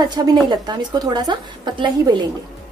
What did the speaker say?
अच्छा भी नहीं लगता। हम इसको थोड़ा सा पतला ही बेलेंगे।